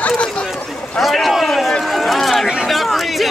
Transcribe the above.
All right, he's not breathing.